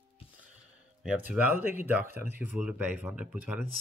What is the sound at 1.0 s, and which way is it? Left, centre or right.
Speech, centre.